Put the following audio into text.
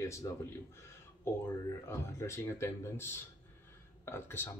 ASW or nursing attendants at kasama.